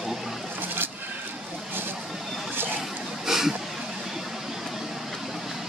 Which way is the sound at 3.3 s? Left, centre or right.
Centre.